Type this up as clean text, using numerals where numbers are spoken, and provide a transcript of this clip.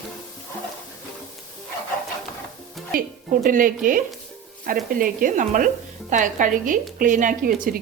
കൂട്ടിലേക്ക്, അരപ്പിലേക്ക് നമ്മൾ കഴുകി ക്ലീനാക്കി വെച്ചിരിക്കുന്ന.